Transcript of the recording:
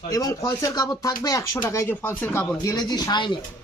এবং ফলসের কাপড় থাকবে 100 টাকা। এই যে ফলসের কাপড়, গেলেজি শাইনি।